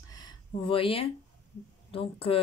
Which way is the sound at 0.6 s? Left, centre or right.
Centre.